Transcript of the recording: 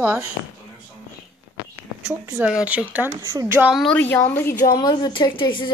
Var. Çok güzel gerçekten. Şu camları, yandaki camları bile tek tek size.